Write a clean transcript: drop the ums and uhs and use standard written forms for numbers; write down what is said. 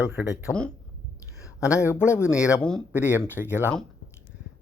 கிடைக்கும். ஆனால் எவ்வளவு நேரமும் விரயம் செய்யலாம்.